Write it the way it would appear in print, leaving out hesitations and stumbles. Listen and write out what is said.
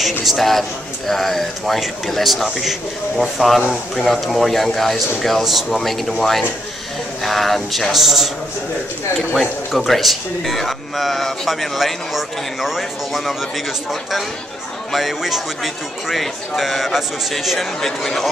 Is that the wine should be less snobbish, more fun, bring out the more young guys and girls who are making the wine, and just go crazy. I'm Fabien Lane, working in Norway for one of the biggest hotels. My wish would be to create the association between